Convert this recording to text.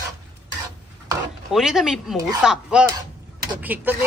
โอ้ยนี่ถ้ามีหมูสับก็ ขลุกขลิกสักนิด